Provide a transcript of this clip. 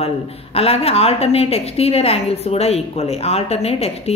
అలాగే alternate exterior angles కూడా ఈక్వలే. Alternate.